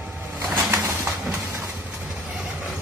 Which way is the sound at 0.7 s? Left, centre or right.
Right.